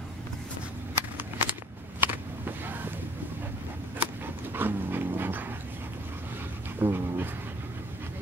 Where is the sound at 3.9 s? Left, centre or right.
Right.